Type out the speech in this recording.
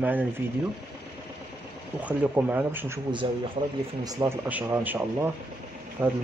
معنا الفيديو وخليكم معنا باش نشوفوا زاوية أخرى ديال فين وصلات الأشغال ان شاء الله. في هذا.